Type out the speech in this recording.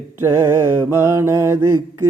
மனதுக்கு.